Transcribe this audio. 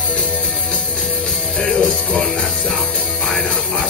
Eduskunnassa aina.